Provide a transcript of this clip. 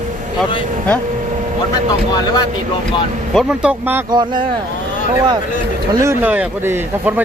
เอาฮะ ฝนมันตกก่อนหรือว่าติดลมก่อน ฝนมันตกมาก่อนเลยเพราะว่ามันลื่นเลยอ่ะพอดีถ้าฝนไม่